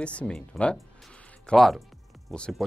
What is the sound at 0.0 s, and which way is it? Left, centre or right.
Speech, left.